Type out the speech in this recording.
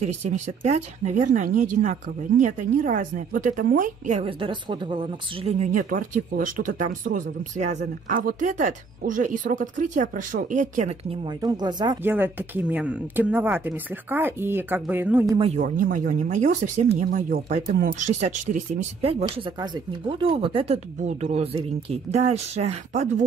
64,75. Наверное, они одинаковые. Нет, они разные. Вот это мой, я его дорасходовала, но, к сожалению, нету артикула, что-то там с розовым связано. А вот этот уже и срок открытия прошел, и оттенок не мой. Он глаза делает такими темноватыми слегка, и как бы, ну, не мое, не мое, не мое, совсем не мое. Поэтому 64,75 больше заказывать не буду. Вот этот буду розовенький. Дальше подводка.